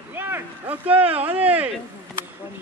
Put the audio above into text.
Encore, allez.